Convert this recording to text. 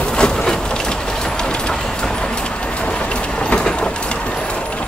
(no speech)